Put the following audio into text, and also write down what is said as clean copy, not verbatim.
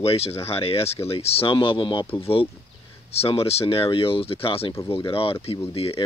And how they escalate. Some of them are provoked. Some of the scenarios, the cops ain't provoked at all. The people did.